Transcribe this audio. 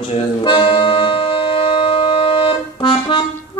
Gesù.